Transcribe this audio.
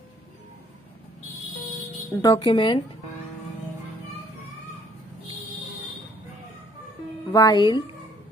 Document while.